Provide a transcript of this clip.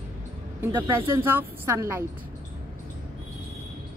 in the presence of sunlight.